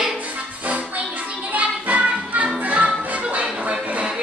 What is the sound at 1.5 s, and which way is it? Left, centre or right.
Music, right.